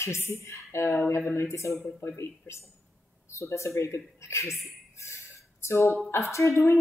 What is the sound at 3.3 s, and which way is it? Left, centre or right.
A woman's voice, left.